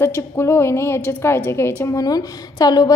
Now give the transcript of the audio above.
चिखल होऊ नये याचीच काळजी घ्यायची. म्हणून चालू.